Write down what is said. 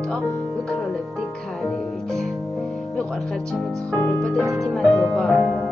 ვიქროლებდი ქარივით. მიყვარხარ ჩემო ცხოვრება და დიდი მადლობა.